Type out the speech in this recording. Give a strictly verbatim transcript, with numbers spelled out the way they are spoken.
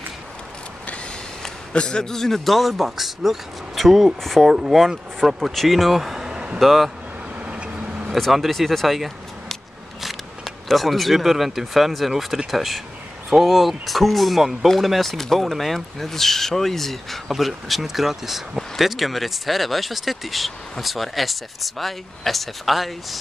Es sieht aus wie eine Dollarbox. Look. two for one Frappuccino. Da. Jetzt andere Seite zeigen. Da kommst du Sieht aus wie über, wenn du im Fernsehen einen Auftritt hast. Voll cool, Mann. Bohnenmäßig Bohnen, man. Ja, das ist schon easy. Aber es ist nicht gratis. Dort gehen wir jetzt her. Weißt du, was dort ist? Und zwar S F zwei, S F eins.